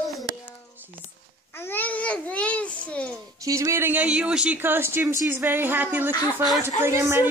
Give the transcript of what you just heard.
I'm in the green suit. She's wearing a Yoshi costume. She's very happy, looking forward to playing in Mario.